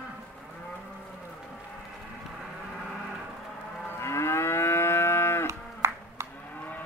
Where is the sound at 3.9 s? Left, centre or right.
Left.